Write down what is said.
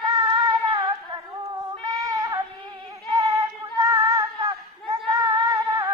करूं मैं हबीबे खुदा का नजारा।